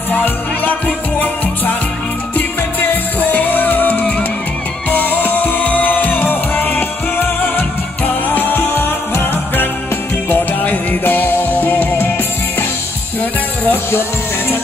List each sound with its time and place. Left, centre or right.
0.1 s music: left
3.2 s music: left
13.2 s music: left